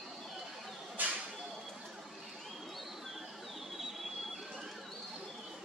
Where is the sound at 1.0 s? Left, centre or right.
Right.